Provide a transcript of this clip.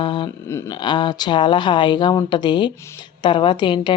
చాలా హాయిగా ఉంటుంది. తర్వాత ఏంటంటే.